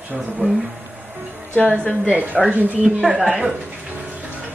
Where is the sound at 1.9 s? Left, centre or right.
Right.